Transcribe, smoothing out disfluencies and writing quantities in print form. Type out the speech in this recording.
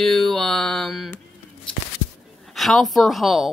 Halfor Hull.